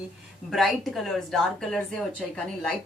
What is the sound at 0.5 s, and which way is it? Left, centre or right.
A woman's voice, centre.